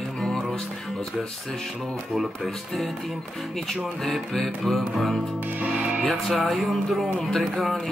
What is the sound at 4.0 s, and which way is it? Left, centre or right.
Speech, centre.